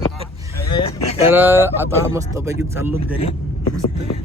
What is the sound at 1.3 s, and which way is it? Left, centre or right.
Speech, centre.